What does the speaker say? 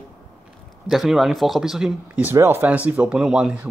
Definitely running 4 copies of him. He's very offensive. Your opponent